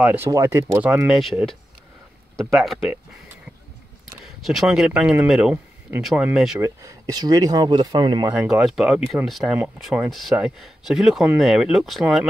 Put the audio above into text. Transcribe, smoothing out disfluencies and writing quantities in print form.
So what I did was I measured the back bit. So try and get it bang in the middle and try and measure it. It's really hard with a phone in my hand, guys, but I hope you can understand what I'm trying to say. So if you look on there, it looks like